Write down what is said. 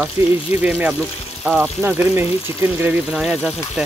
काफ़ी easy way में आप लोग अपना घर में ही चिकन ग्रेवी बनाया जा सकता है।